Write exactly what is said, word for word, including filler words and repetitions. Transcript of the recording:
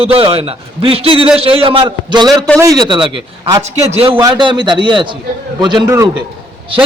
উদয় হয় না। বৃষ্টি দিলে সেই আমার জলের তলেই যেতে লাগে। আজকে যে ওয়ার্ডে আমি দাঁড়িয়ে আছি, ব্রজেন্দ্র রোডে, সেই।